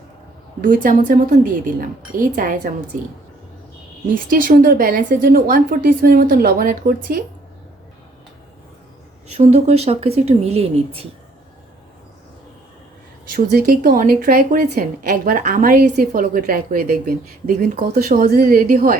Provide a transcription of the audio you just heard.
2 চামচের মতন দিয়ে দিলাম, এই চায়ের চামচেই। মিষ্টির সুন্দর ব্যালেন্সের জন্য 1/4 টিস্পুনের মতন লবণ অ্যাড করছি। সুন্দর করে সব কিছু একটু মিলিয়ে নিচ্ছি। সুজির কেক তো অনেক ট্রাই করেছেন, একবার আমার এই রেসিপি ফলো করে ট্রাই করে দেখবেন, দেখবেন কত সহজে রেডি হয়।